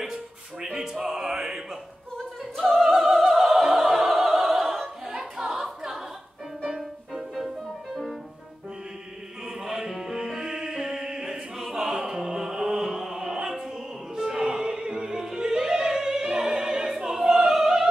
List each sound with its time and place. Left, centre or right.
0.0 s music: centre
2.5 s opera: centre
5.5 s choir: centre
6.7 s music: centre
9.7 s music: centre
14.1 s opera: centre